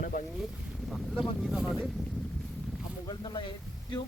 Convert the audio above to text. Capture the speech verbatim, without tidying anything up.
ഭംഗി, നല്ല ഭംഗി എന്ന് പറഞ്ഞാൽ ആ മുകളിൽ നിന്നുള്ള ഏറ്റവും.